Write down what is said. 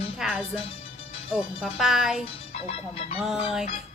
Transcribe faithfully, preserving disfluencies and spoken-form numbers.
Em casa, ou com o papai, ou com a mamãe.